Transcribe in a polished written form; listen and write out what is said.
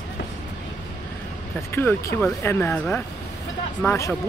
Tehát külön ki van emelve, más a